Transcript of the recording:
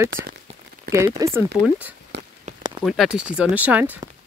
Gelb ist und bunt und natürlich die Sonne scheint.